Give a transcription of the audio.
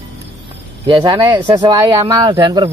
Biasanya sesuai amal dan perbuatan.